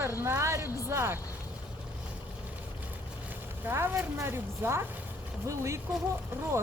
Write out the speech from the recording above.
На рюкзак. Кавер на рюкзак великого розміру.